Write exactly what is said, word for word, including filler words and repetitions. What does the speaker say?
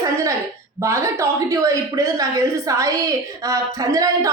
సంజనాకి బాగా టాకిటివ్. ఇప్పుడేదో నాకు తెలిసి సాయి ఆ, సంజనాని.